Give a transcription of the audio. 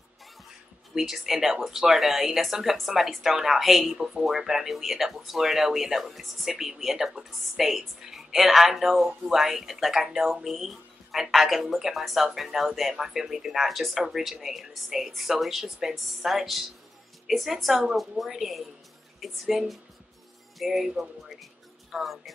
We just end up with Florida. You know, somebody's thrown out Haiti before, but I mean, we end up with Florida, we end up with Mississippi, we end up with the States. And I know who I know me. I can look at myself and know that my family did not just originate in the States. So it's just been it's been so rewarding. It's been very rewarding. And